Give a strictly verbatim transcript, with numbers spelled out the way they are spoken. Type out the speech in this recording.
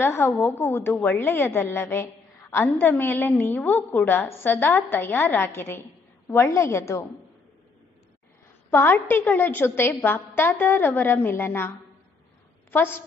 ಹೋಗುವುದು ಒಳ್ಳೆಯದಲ್ಲವೇ? ಅಂದ ಮೇಲೆ ನೀವು ಕೂಡ ಸದಾ ತಯಾರಾಗಿರಿ, ಒಳ್ಳೆಯದು. ಪಾರ್ಟಿಗಳ ಜೊತೆ ಬಾಪ್ದಾದಾರವರ ಮಿಲನ. ಫಸ್ಟ್.